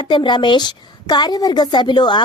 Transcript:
రమేష్, కార్యవర్గ సభ్యులు.